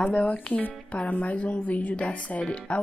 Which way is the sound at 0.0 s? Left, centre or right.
Left.